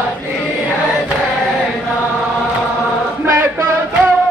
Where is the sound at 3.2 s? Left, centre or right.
Right.